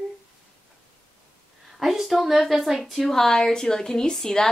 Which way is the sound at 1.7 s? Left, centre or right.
Centre.